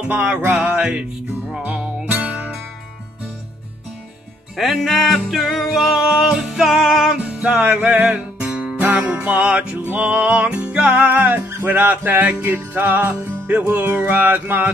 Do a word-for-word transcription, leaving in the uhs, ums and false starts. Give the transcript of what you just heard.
My rights to wrong. And after all the songs are silent, time will march along and stride. Without that guitar, it will rise my